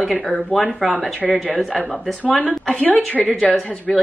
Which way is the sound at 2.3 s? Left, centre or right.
Centre.